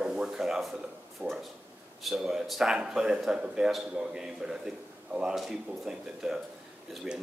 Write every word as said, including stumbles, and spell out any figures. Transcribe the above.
Our work cut out for them, for us. So uh, it's time to play that type of basketball game, but I think a lot of people think that uh, as we